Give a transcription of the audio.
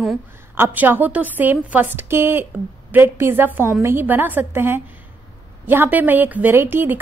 हूँ। आप चाहो तो सेम फर्स्ट के bread pizza form में ही बना सकते हैं। यहाँ पे मैं एक वेराइटी दिखा।